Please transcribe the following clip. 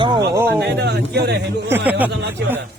โอ้ ไหนเด้อเกี่ยวได้ให้ลูกหน่อยว่าสำหรับเกี่ยวน่ะ